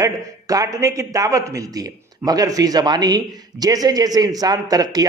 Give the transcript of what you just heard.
काटने की दावत मिलती है। मगर फी ज़मानी ही जैसे जैसे इंसान तरक्की।